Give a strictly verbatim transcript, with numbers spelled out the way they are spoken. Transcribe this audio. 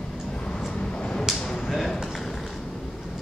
One there.